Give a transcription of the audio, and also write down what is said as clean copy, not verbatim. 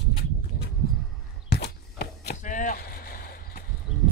Super.